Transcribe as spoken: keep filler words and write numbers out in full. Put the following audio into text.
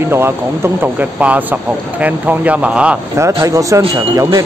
邊度啊？廣東道嘅八十號 Canton Yama 啊，睇一睇個商場有咩。